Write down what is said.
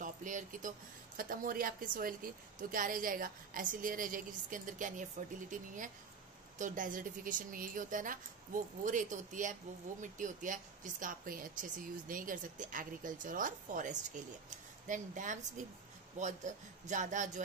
Top layer की तो खत्म हो रही है आपकी सॉइल की, तो क्या रह जाएगा, ऐसी लेयर रह जाएगी जिसके अंदर क्या नहीं है, फर्टिलिटी नहीं है। तो डेजर्टिफिकेशन में यही होता है ना, वो रेत होती है, वो मिट्टी होती है जिसका आप कहीं अच्छे से यूज नहीं कर सकते एग्रीकल्चर और फॉरेस्ट के लिए। Then dams भी बहुत ज़्यादा जो।